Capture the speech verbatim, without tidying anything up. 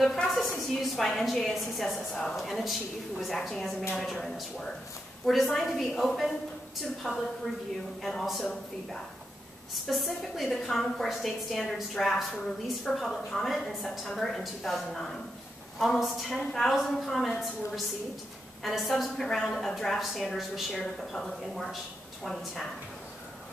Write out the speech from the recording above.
The processes used by N G A and C C S S O and the chief, who was acting as a manager in this work, were designed to be open to public review and also feedback. Specifically, the Common Core State Standards drafts were released for public comment in September in two thousand nine. Almost ten thousand comments were received, and a subsequent round of draft standards was shared with the public in March twenty ten.